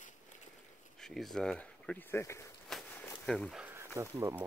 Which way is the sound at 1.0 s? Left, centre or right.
Centre.